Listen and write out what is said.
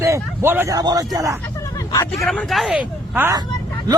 ते बोला त्याला, बोला त्याला. अतिक्रमण काय आहे? हा.